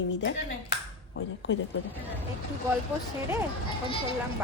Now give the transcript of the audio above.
মিমি দেখ, ওই দেখ, ওই দেখ, ওই দেখ। একটু গল্প সেরে এখন চললাম।